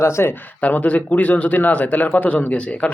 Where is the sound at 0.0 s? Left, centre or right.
Left.